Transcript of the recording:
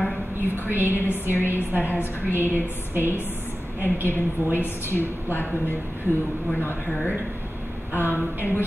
You've created a series that has created space and given voice to Black women who were not heard. And we're